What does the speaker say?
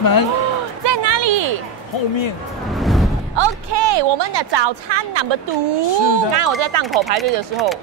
门。在哪里？后面。 OK，我们的早餐 number 2。刚刚我在档口排队的时候，